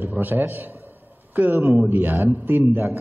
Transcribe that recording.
Diproses, kemudian tindakan.